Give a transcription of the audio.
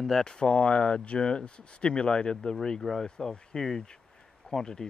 And that fire stimulated the regrowth of huge quantities.